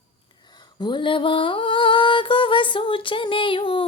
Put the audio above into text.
ಒಲವಾಗುವ ಸೂಚನೆಯು.